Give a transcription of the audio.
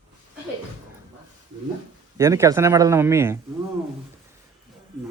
ಏನು ಕೆಲಸನೇ ಮಾಡಲ್ಲ ನಮ್ಮ ಮಮ್ಮಿ. ಹ್ಞೂ.